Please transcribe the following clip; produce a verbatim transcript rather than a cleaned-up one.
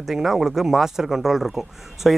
பார்த்தீங்கன்னா உங்களுக்கு master control இருக்கும். ஸோ.